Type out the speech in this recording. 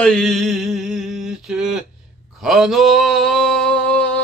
이제 가노.